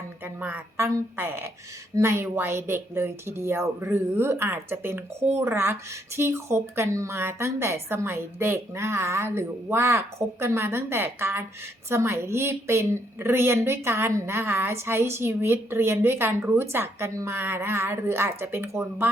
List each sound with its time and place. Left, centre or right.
0.3 s speech: right
17.1 s speech: right
17.3 s speech: right